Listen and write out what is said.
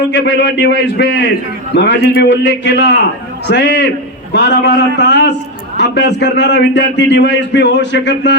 पैलवान डीवायएसपी. मगाशी मी उल्लेख केला साहेब, 12-12 तास अभ्यास करणारा विद्यार्थी डीवायएसपी होऊ शकत नाही.